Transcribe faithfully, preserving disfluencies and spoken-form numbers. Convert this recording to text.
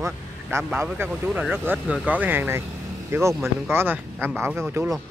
Đảm bảo với các cô chú là rất ít người có cái hàng này, chỉ có một mình cũng có thôi, đảm bảo các cô chú luôn.